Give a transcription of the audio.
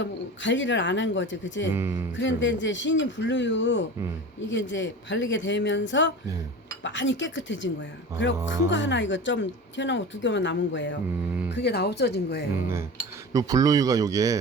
관리를 안 한 거지, 그지? 그런데 이제 신인 블루유 이게 이제 바르게 되면서 많이 깨끗해진 거야. 그리고 큰 거 하나 이거 좀 튀어나오고 두 개만 남은 거예요. 그게 다 없어진 거예요. 네. 요 블루유가 요게.